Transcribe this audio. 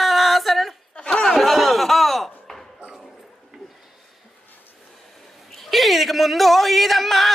శరణు. ఈదికి ముందు ఈదమ్మా.